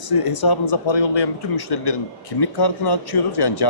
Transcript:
Hesabınıza para yollayan bütün müşterilerin kimlik kartını açıyoruz. Yani.